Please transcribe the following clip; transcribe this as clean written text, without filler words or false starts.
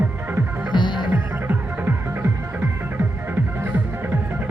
হ্যাঁ।